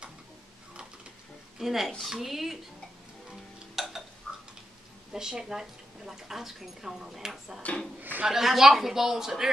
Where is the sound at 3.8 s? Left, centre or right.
Centre.